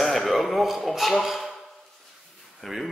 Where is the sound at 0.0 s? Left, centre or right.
Centre.